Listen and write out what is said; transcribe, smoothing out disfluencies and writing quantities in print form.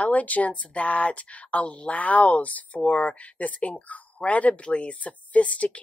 Intelligence that allows for this incredibly sophisticated